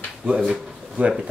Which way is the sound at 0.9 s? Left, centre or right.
Right.